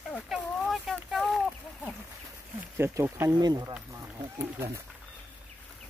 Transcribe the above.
ចូលចូលចូល ចូលខ្លាញ់មាន។